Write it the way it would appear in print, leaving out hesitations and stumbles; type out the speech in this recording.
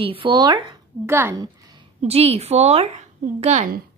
G for gun. G for gun.